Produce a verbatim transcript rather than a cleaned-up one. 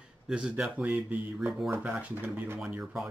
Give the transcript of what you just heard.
This is definitely the Reborn faction is gonna be the one you're probably